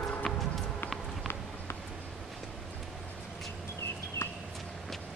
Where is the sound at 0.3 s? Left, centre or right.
Centre.